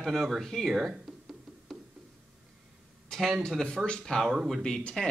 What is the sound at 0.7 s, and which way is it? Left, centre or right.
Speech, centre.